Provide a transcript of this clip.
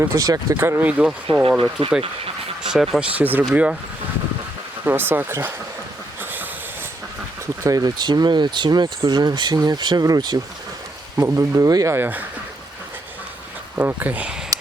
Też jak te karmidło. O, ale tutaj przepaść się zrobiła. Masakra. Tutaj lecimy, lecimy, tylko żebym się nie przewrócił, bo by były jaja. Okej.